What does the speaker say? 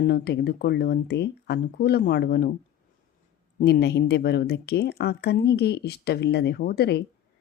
ತೆಗೆದುಕೊಳ್ಳುವಂತೆ ಅನುಕೂಲ ಮಾಡುವನು. ನಿನ್ನ ಹಿಂದೆ ಬರುವುದಕ್ಕೆ ಆ ಕನ್ಯೆಗೆ ಇಷ್ಟವಿಲ್ಲದೆ ಹೋದರೆ.